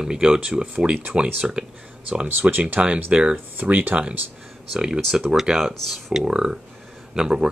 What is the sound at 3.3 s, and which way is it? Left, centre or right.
Speech, right.